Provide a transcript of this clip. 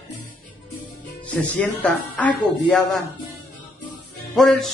Se sienta agobiada por el